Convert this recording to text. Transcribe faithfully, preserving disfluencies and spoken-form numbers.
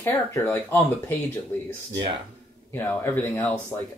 Character, like, on the page at least. Yeah. You know, everything else, like,